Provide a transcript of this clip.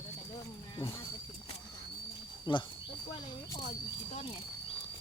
แต่เริ่มมาน่าจะถึง2-3แล้วนะ นะ ต้นกล้วยเลยไม่พออีกกี่ต้นเนี่ย